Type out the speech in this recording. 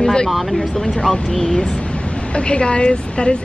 My mom and her siblings are all D's. Okay guys, that is